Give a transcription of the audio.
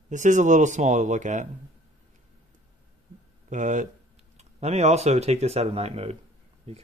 This is a little small to look at, but let me also take this out of night mode.